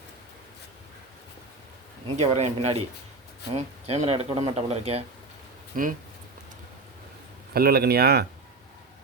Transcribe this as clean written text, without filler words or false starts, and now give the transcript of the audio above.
இங்கே வரேன் என் பின்னாடி. கேமரா எடுக்க விட மாட்டா போல இருக்கே. பல் விளக்குனியா?